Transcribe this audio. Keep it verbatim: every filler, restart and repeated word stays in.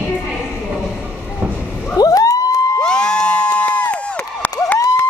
High School.